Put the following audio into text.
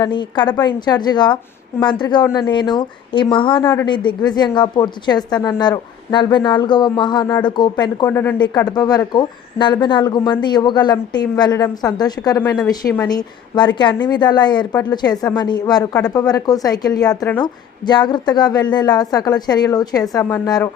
కడప ఇన్ఛార్జిగా మంత్రిగా ఉన్న నేను ఈ మహానాడుని దిగ్విజయంగా పూర్తి చేస్తానన్నారు. 44వ మహానాడుకు పెనుకొండ నుండి కడప వరకు 44 మంది యువగళం టీం వెళ్లడం సంతోషకరమైన విషయమని, వారికి అన్ని విధాలా ఏర్పాట్లు చేశామని, వారు కడప వరకు సైకిల్ యాత్రను జాగ్రత్తగా వెళ్లేలా సకల చర్యలు చేశామన్నారు.